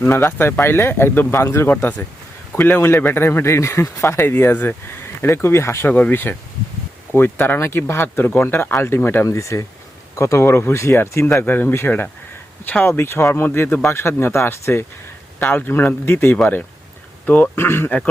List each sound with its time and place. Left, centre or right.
0.0 s speech: left
2.5 s speech: left
4.3 s speech: left
5.9 s speech: left
9.2 s speech: left
16.4 s speech: centre
17.2 s speech: left